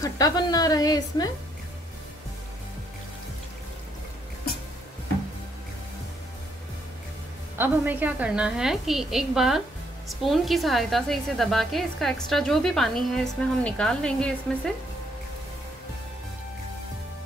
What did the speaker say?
खट्टापन ना रहे इसमें। अब हमें क्या करना है कि एक बार स्पून की सहायता से इसे दबा के इसका एक्स्ट्रा जो भी पानी है इसमें हम निकाल लेंगे इसमें से।